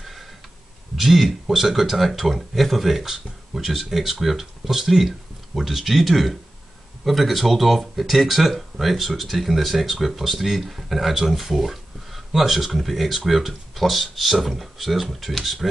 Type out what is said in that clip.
G, what's it got to act on? F of x, which is x squared plus 3. What does g do? Whatever it gets hold of, it takes it, right? So it's taking this x squared plus 3 and it adds on 4. Well, that's just going to be x squared plus 7. So there's my two expressions.